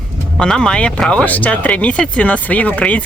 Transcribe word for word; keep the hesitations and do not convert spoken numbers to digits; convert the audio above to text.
Вона має право ще три місяці на своїх українських.